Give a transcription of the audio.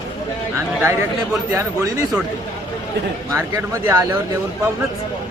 आम्ही डायरेक्ट नाही बोलते, आम्ही गोळी नाही सोडते. मार्केटमध्ये आल्यावर लेवल पाहूनच.